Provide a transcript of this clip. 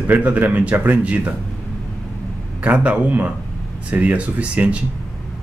Verdadeiramente aprendida, cada uma seria suficiente.